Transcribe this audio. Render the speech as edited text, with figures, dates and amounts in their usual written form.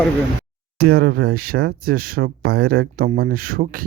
পারবেন। সৌদি আরবে আইসা যেসব ভাইয়ের একদম মানে সুখী।